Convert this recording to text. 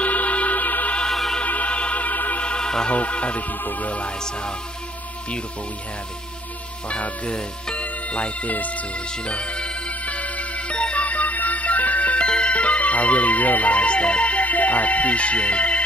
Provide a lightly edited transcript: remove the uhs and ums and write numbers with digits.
I hope other people realize how beautiful we have it, or how good life is to us, you know. I really realize that I appreciate.